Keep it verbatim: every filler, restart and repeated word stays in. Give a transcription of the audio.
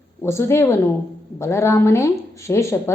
ವಸುದೇವನು ಬಲರಾಮನೇ ಶೇಷ.